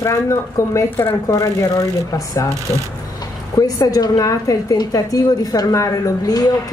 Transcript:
Potranno commettere ancora gli errori del passato. Questa giornata è il tentativo di fermare l'oblio che